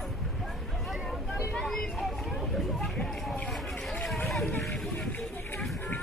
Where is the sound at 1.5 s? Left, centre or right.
Centre.